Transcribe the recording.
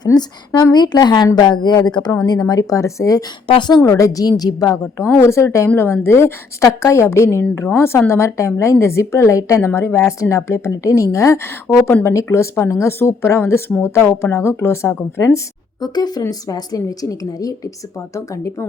Friends, நம்ம வீட்டில் handbag, அதுக்கப்புறம் வந்து இந்த மாதிரி பர்ஸு, பசங்களோட ஜீன் ஜிப் ஆகட்டும், ஒரு சில டைமில் வந்து ஸ்டக்காகி அப்படியே நின்றோம். ஸோ அந்த மாதிரி டைமில் இந்த ஜிப்பில் லைட்டாக இந்த மாதிரி வாஸ்லின் அப்ளை பண்ணிவிட்டு நீங்கள் ஓப்பன் பண்ணி க்ளோஸ் பண்ணுங்கள். சூப்பராக வந்து ஸ்மூத்தாக ஓப்பன் ஆகும், க்ளோஸ் ஆகும் friends. Okay friends, Vaseline வச்சு இன்றைக்கி நிறைய டிப்ஸ் பார்த்தோம். கண்டிப்பாக.